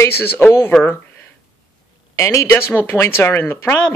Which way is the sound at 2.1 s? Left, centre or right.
Left.